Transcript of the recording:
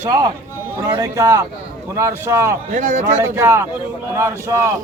15 টাকা, 1500, 15 টাকা, 1500।